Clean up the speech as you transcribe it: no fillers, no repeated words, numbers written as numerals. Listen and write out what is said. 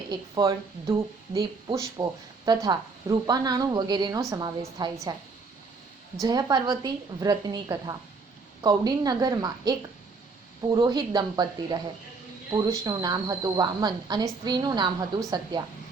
એક ફળ, ધૂપ, દીપ, પુષ્પો તથા રૂપાનાણું વગેરેનો સમાવેશ થાય છે. જયા પાર્વતી વ્રતની કથા. કૌંડિન્યનગરમાં એક પુરોહિત દંપતી રહે. પુરુષનું નામ હતું વામન અને સ્ત્રીનું નામ હતું સત્યા.